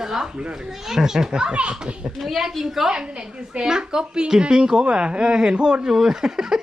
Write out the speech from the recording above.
หนูอยากกินกบ มากบปิ้ง กินปิ้งกบอ่ะเออเห็นโพดอยู่